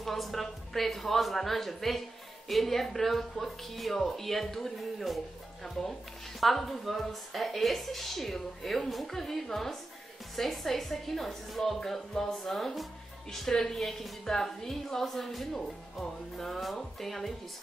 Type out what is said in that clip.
Vans branco, preto, rosa, laranja, verde. Ele é branco aqui, ó, e é durinho, tá bom? O lado do Vans é esse estilo. Eu nunca vi Vans sem ser isso aqui não. Esses losango, estrelinha aqui de Davi e losango de novo. Ó, não tem além disso.